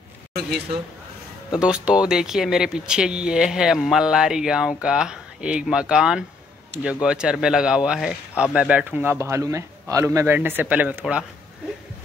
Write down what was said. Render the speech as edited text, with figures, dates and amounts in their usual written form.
तो दोस्तों देखिए मेरे पीछे ये है मल्लारी गांव का एक मकान जो गोचर में लगा हुआ है। अब मैं बैठूंगा भालू में। भालू में बैठने से पहले मैं थोड़ा।